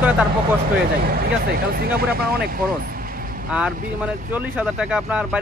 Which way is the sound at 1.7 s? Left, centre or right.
Right.